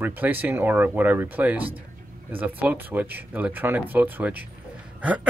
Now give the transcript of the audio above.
Replacing, or what I replaced, is a float switch, electronic float switch.